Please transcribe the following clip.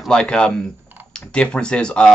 Like differences.